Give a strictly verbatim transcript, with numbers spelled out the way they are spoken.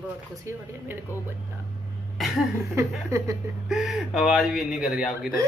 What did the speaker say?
बहुत खुशी हो रही है मेरे को बच्चा। आवाज भी नहीं निकल रही आपकी तो।